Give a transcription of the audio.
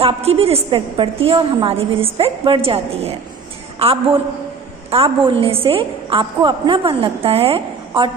आपकी भी रिस्पेक्ट बढ़ती है और हमारी भी रिस्पेक्ट बढ़ जाती है। आप बोलने से आपको अपनापन लगता है और।